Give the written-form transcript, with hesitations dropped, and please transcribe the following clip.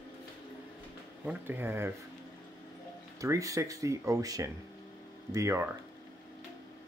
I wonder if they have 360 Ocean VR.